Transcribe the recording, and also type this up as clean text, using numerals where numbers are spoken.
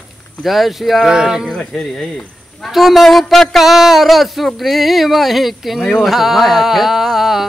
जय श्री राम। तुम उपकार सुग्रीव ही किन्हा।